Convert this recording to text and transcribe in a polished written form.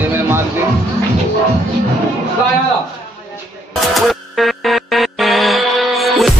मार दी।